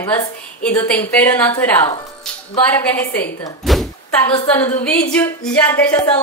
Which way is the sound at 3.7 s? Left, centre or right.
Centre.